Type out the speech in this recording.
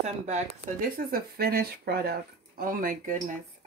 I'm back. So this is a finished product. Oh my goodness.